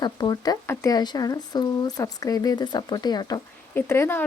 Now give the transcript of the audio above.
Support അത്യാവശ്യമാണ്. So subscribe ചെയ്ത് support ചെയ്യാം കേട്ടോ. ഇത്രയും നാൾ.